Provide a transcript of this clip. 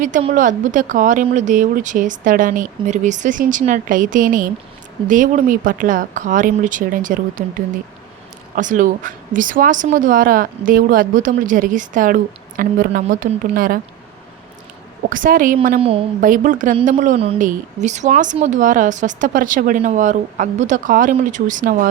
జీవితంలో అద్భుత కార్యములు దేవుడు చేస్తాడని మీరు విశ్వసించినట్లయితేనే దేవుడు మీ పట్ల కార్యములు చేయడం జరుగుతుంటుంది. అసలు విశ్వాసము ద్వారా దేవుడు అద్భుతములు జరిగిస్తాడు అని మీరు నమ్ముతుంటున్నారా? ఒకసారి మనము బైబిల్ గ్రంథములో నుండి విశ్వాసము ద్వారా స్వస్థపరచబడిన వారు, అద్భుత కార్యములు చూసిన వారు.